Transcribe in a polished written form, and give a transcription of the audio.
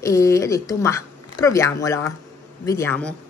E ho detto ma proviamola, vediamo.